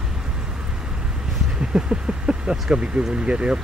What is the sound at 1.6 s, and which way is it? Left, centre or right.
Speech, right.